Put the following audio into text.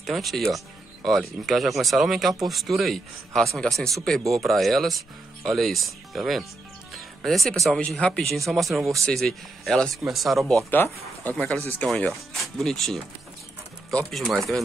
Aí, ó. Olha, que elas já começaram a aumentar a postura aí. A ração já sendo super boa pra elas. Olha isso, tá vendo? Mas é isso aí, pessoal, um vídeo rapidinho, só mostrando vocês aí. Elas começaram a botar. Olha como é que elas estão aí, ó. Bonitinho. Top demais, tá vendo?